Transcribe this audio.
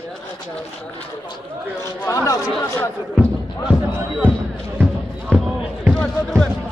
Pán dal 3 prasátky.